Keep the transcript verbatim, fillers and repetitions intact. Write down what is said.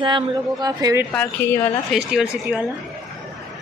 हम लोगों का फेवरेट पार्क है ये वाला, फेस्टिवल सिटी वाला।